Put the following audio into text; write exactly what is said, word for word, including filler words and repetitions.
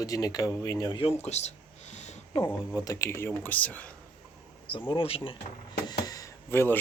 Холодильника вийняв ёмкость. Ну, в таких ёмкостях заморожені. Виложив.